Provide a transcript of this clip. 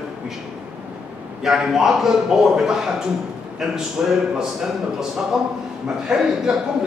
Equation. يعني معادلة ال power بتاعها 2 m square plus m plus رقم، ما تحل يديلك.